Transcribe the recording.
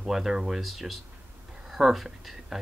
Weather was just perfect.